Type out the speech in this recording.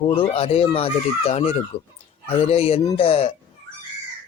கூடு அதே மாதிரி தான் இருக்கும். அதில் எந்த.